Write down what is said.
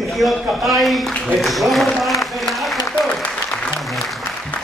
מחיאות כפיים את שלמה בר ולהקתו.